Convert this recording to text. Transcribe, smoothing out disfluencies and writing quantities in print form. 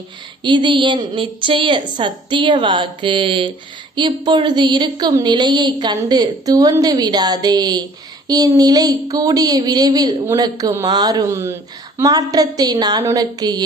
இது என் நிச்சய சத்திய வாக்கு. இப்பொழுது இருக்கும் நிலையை கண்டு துவண்டு விடாதே. இந்நிலை கூடிய விரைவில் உனக்கு மாறும். மாற்றத்தை நான் உனக்கு